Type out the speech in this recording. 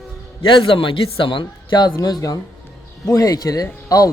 Gel zaman git zaman Kazım Özgan bu heykeli aldı.